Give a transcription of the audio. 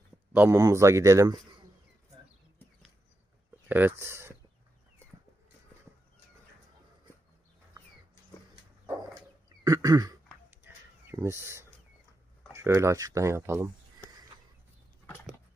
Damımıza gidelim. Evet. Şimdi şöyle açıktan yapalım.